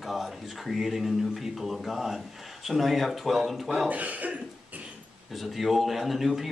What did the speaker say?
God. He's creating a new people of God. So now you have 12 and 12. Is it the old and the new people?